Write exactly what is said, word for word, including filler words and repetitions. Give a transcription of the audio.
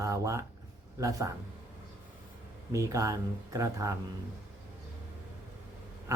าวะ ละสัง มีการกระทำ